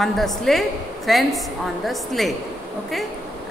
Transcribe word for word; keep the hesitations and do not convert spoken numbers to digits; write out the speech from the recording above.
On the slate, fence on the slate. Okay.